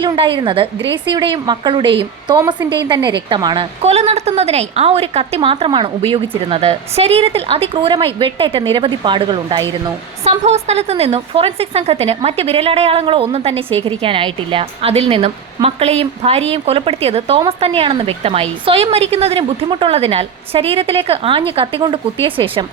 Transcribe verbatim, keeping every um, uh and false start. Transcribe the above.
ഉണ്ടായിരുന്നത് ഗ്രേസിയുടെയും മക്കളുടെയും തോമസിന്റെയും തന്നെ രക്തമാണ്. കൊല നടത്തുന്നതിനായി ആ ഒരു കത്തി മാത്രമാണ് ഉപയോഗിച്ചിരുന്നത്. ശരീരത്തിൽ അതിക്രൂരമായി വെട്ടേറ്റ നിരവധി പാടുകൾ ഉണ്ടായിരുന്നു. സംഭവ സ്ഥലത്ത് നിന്നും ഫോറൻസിക് സംഘത്തിന് മറ്റ് വിരലടയാളങ്ങളോ ഒന്നും തന്നെ ശേഖരിക്കാനായിട്ടില്ല. അതിൽ നിന്നും മക്കളെയും ഭാര്യയെയും കൊലപ്പെടുത്തിയത് തോമസ് തന്നെയാണെന്ന് വ്യക്തമായി. സ്വയം മരിക്കുന്നതിന് ബുദ്ധിമുട്ടുള്ളതിനാൽ ശരീരത്തിലേക്ക് ആഞ്ഞ് കത്തികൊണ്ട് കുത്തിയ ശേഷം.